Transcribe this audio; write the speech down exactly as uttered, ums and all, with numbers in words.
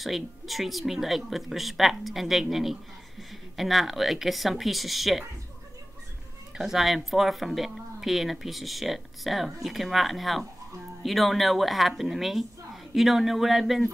Treats me like with respect and dignity and not like some piece of shit. 'Cause I am far from being a piece of shit. So you can rot in hell. You don't know what happened to me. You don't know what I've been